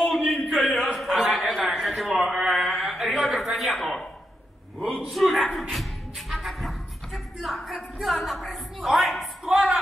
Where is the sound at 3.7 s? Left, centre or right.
Centre.